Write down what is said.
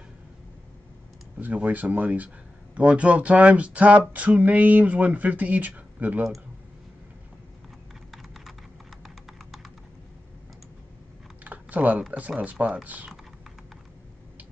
Let's give away some monies. Going 12 times. Top two names win 50 each. Good luck. That's a lot of spots.